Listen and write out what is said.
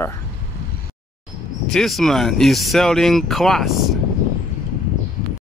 This man is selling kvass.